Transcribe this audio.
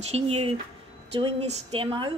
Continue doing this demo.